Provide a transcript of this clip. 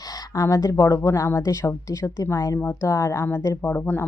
আমাদের বড় বোন আমাদের সত্যি সত্যি মায়ের মতো, আর আমাদের বড় বোন।